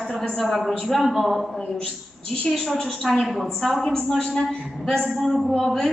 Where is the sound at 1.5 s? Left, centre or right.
Centre.